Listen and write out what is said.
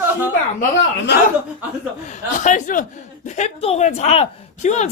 씨발 안 나가, 안 나가. 알았어. 아니, 좀 냅둬. 그냥 자. 피곤하면.